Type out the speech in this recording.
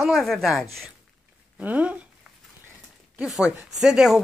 Ou não é verdade? Hum? Que foi? Você derrubou?